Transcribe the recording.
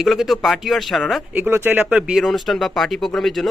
এগুলো কিন্তু party war sharara, এগুলো চাইলে আপনার বিয়ের অনুষ্ঠান বা পার্টি প্রোগ্রামের জন্য।